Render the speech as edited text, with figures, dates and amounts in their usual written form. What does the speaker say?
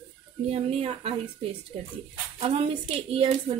ये हमने यहाँ आईज पेस्ट कर दी। अब हम इसके ईयर्स।